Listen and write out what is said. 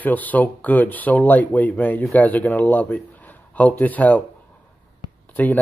Feels so good, so lightweight, man. You guys are gonna love it. Hope this helped. See you next.